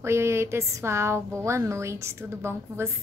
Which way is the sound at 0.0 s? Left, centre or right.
Right.